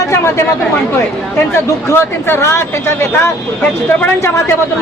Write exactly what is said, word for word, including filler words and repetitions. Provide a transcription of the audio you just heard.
माध्यमातून मांडतोय. त्यांचं दुःख, त्यांचा राग, त्यांच्या व्यथा या चित्रपटांच्या माध्यमातून.